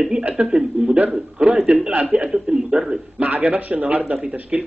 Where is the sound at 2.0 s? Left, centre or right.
Right.